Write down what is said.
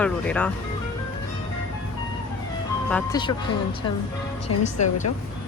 칼로리라. 마트 쇼핑은 참 재밌어요, 그죠?